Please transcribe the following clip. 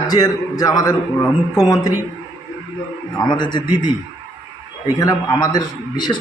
রাজ্যের যে আমাদের মুখ্যমন্ত্রী, আমাদের যে দিদি, এইখানে আমাদের বিশেষ।